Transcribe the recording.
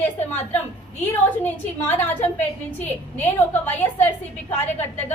చేస్తే మాత్రం ఈ రోజు నుంచి మా రాజంపేట నుంచి నేను ఒక వైఎస్ఆర్సీపీ కార్యకర్తగా.